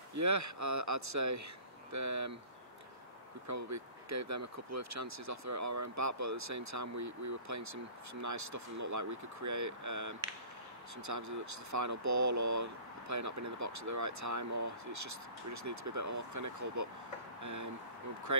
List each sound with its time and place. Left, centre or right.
0.1 s speech: right
3.4 s speech: right